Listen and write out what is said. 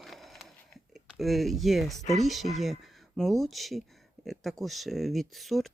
Є старіші, є молодші, також від сорту.